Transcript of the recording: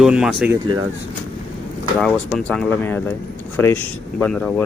दोन मासे घेतले आज. रावस पण चांगला मिळाला आहे, फ्रेश बंदरावर.